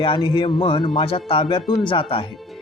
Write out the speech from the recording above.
आणि हे मन माझ्या ताब्यातून जात आहे.